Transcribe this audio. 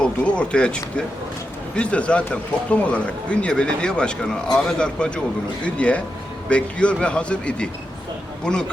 Olduğu ortaya çıktı. Biz de zaten toplum olarak Ünye Belediye Başkanı Ahmet Arpacıoğlu'nu Ünye bekliyor ve hazır idi. Bunu